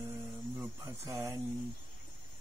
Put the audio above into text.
Merupakan.